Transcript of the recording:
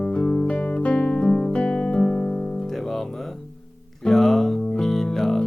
Devamı la, mi, la,